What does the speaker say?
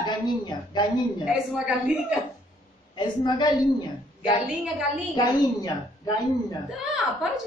Galinha, galinha. És uma galinha? És uma galinha. Galinha, galinha. Galinha, galinha. Tá, para de